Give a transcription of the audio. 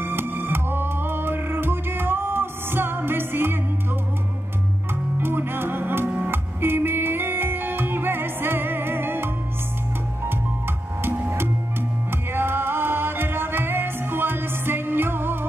Orgullosa me siento una y mil veces y agradezco al Señor.